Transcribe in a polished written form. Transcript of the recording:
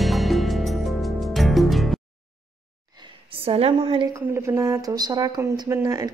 السلام عليكم البنات، واش راكم؟ نتمنى.